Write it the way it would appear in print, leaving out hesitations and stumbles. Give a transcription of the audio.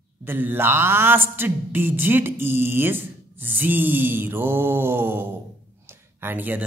The last digit is 0. And here the